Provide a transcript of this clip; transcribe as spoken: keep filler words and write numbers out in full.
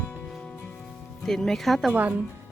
เห็นไหมคะตะวัน